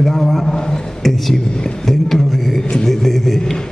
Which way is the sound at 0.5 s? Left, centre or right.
Centre.